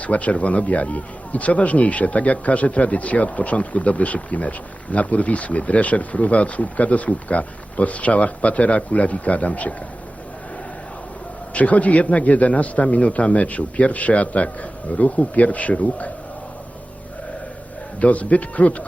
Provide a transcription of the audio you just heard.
Wisła czerwono-biali. I co ważniejsze, tak jak każe tradycja, od początku dobry, szybki mecz. Napór Wisły, Dreszer fruwa od słupka do słupka, po strzałach Patera, Kulawika, Adamczyka. Przychodzi jednak 11. minuta meczu. Pierwszy atak ruchu, pierwszy róg. Do zbyt krótko.